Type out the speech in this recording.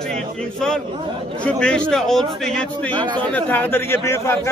Inson shu 5 ta, 6 ta, 7 ta insonni taqdiriga befarq.